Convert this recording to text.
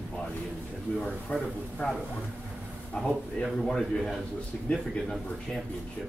Body, and we are incredibly proud of you. I hope every one of you has a significant number of championships.